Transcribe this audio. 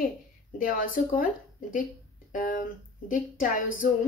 They are also called dictyosome.